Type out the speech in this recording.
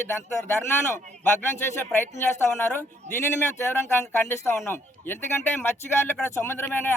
ధర్నాను భగ్నం చేసే ప్రయత్నం చేస్తూ ఉన్నారు. దీనిని మేము తీవ్రంగా ఖండిస్తూ ఉన్నాం. ఎందుకంటే మత్స్యకారులు ఇక్కడ సముద్రమైన.